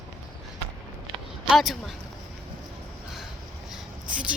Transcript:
아, 잠깐만. 굳이.